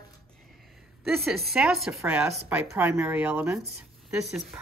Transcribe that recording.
This is Sassafras by Primary Elements. This is